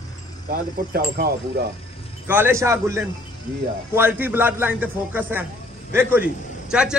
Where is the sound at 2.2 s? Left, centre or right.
Centre.